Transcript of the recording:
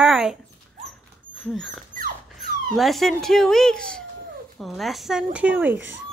All right. Less than 2 weeks. Less than 2 weeks.